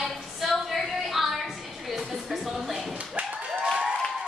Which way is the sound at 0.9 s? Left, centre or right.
Centre.